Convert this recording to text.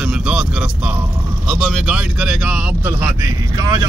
मिर्दाद का रास्ता अब हमें गाइड करेगा अब्दुल हादी। कहाँ जा?